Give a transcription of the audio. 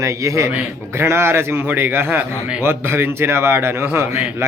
ఉగ్రనారసింహుడిగా ఉద్భవించిన వాడను.